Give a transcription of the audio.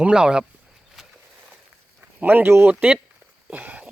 ผมเล่าครับ มันอยู่ติด